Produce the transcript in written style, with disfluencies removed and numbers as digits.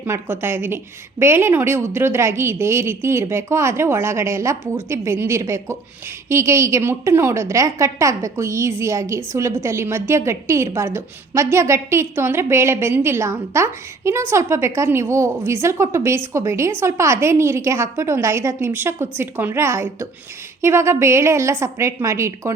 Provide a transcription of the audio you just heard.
ಮಾಡ್ಕೋತಾ ಇದ್ದೀನಿ. ಬೇಳೆ ನೋಡಿ ಉದ್ರುದ್ರಾಗಿ ಇದೇ ರೀತಿ ಇರಬೇಕು, ಆದರೆ ಒಳಗಡೆ ಎಲ್ಲ ಪೂರ್ತಿ ಬೆಂದಿರಬೇಕು. ಹೀಗೆ ಹೀಗೆ ಮುಟ್ಟು ನೋಡಿದ್ರೆ ಕಟ್ಟಾಗಬೇಕು ಈಸಿಯಾಗಿ, ಸುಲಭದಲ್ಲಿ. ಮಧ್ಯ ಗಟ್ಟಿ ಇರಬಾರ್ದು. ಮಧ್ಯ ಗಟ್ಟಿ ಇತ್ತು ಅಂದರೆ ಬೇಳೆ ಬೆಂದಿಲ್ಲ ಅಂತ. ಇನ್ನೊಂದು ಸ್ವಲ್ಪ ಬೇಕಾದ್ರೆ ನೀವು ವಿಸಲ್ ಕೊಟ್ಟು ಬೇಯಿಸ್ಕೋಬೇಡಿ, ಸ್ವಲ್ಪ ಅದೇ ನೀರಿಗೆ ಹಾಕ್ಬಿಟ್ಟು ಒಂದು 5-10 ನಿಮಿಷ ಕುದಿಸಿಟ್ಕೊಂಡ್ರೆ ಆಯಿತು. ಇವಾಗ ಬೇಳೆ ಎಲ್ಲ ಸಪ್ರೇಟ್ ಮಾಡಿ ಇಟ್ಕೊಂಡು.